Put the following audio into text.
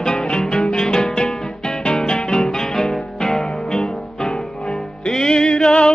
Tira.